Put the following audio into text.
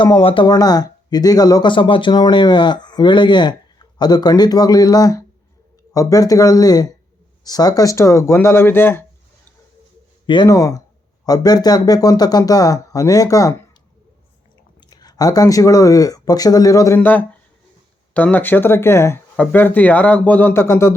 ಉತ್ತಮ ವಾತಾವರಣ ಇದೀಗ ಲೋಕಸಭಾ ಚುನಾವಣೆಯ ವೇಳೆಗೆ ಅದು ಖಂಡಿತವಾಗ್ಲೂ ಇಲ್ಲ. ಅಭ್ಯರ್ಥಿಗಳಲ್ಲಿ ಸಾಕಷ್ಟು ಗೊಂದಲವಿದೆ. ಏನು ಅಭ್ಯರ್ಥಿ ಆಗಬೇಕು ಅಂತಕ್ಕಂಥ ಅನೇಕ ಆಕಾಂಕ್ಷಿಗಳು ಪಕ್ಷದಲ್ಲಿರೋದ್ರಿಂದ ತನ್ನ ಕ್ಷೇತ್ರಕ್ಕೆ ಅಭ್ಯರ್ಥಿ ಯಾರಾಗ್ಬೋದು ಅಂತಕ್ಕಂಥದ್ದು.